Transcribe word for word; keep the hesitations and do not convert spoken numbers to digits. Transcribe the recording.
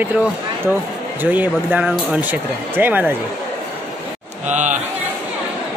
મિત્રો, તો જોઈએ બગદાણાનું અન્ન ક્ષેત્ર. જય માતાજી. હા.